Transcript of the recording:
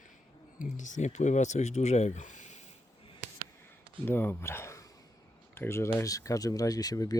Nic nie pływa, coś dużego. Dobra. Także w każdym razie się wybieram.